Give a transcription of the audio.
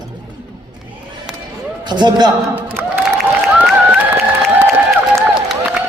감사합니다.